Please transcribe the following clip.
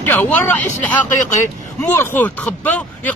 هو الرئيس الحقيقي، مور خوه تخبى.